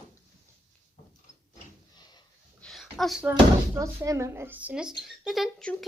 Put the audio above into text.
Asla asla sevmemelisiniz. Neden? Çünkü